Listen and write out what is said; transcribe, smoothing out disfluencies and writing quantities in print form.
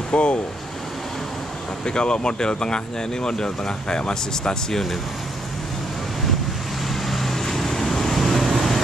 Depo. Tapi kalau model tengahnya ini model tengah kayak masih stasiun itu.